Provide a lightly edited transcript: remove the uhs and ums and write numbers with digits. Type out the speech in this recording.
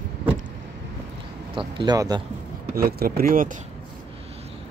Так, ляда. Электропривод.